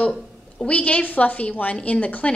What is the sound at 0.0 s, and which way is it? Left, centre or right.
A woman's voice, left.